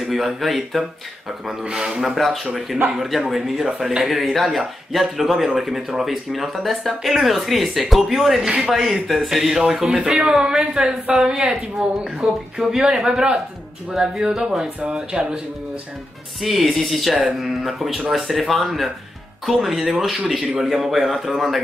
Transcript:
Seguiva FIFA It, a cui mando un abbraccio perché lui, ricordiamo che è il migliore a fare le carriere in Italia, gli altri lo copiano perché mettono la facecam in alto a destra, e lui me lo scrisse, copione di FIFA It, se ritrovo il commento. Il primo commento è stato mio, è tipo un copione, poi però tipo dal video dopo ho iniziato, cioè lo seguivo sempre. Sì, cioè ha cominciato ad essere fan. Come vi siete conosciuti? Ci ricolleghiamo poi a un'altra domanda.